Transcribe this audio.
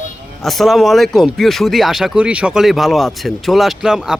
আসসালামু আলাইকুম প্রিয় সুধী, আশা করি সকলেই ভালো আছেন। চলে আসলাম।